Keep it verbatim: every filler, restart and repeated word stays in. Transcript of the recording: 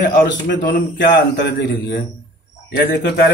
और उसमें दोनों में क्या अंतर है देख लीजिए। यह देखो प्यारे।